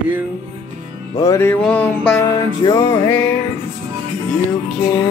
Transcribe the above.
You, but he won't bind your hands. You can.